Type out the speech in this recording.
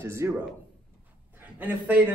To 0. And if theta